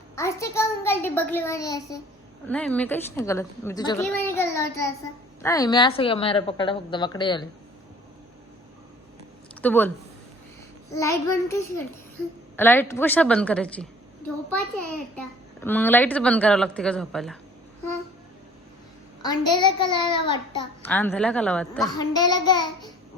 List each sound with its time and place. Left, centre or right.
0.2 s a child's voice: centre
9.6 s speech: centre
10.9 s a child's voice: centre
15.6 s a woman's voice: centre
19.2 s a child's voice: centre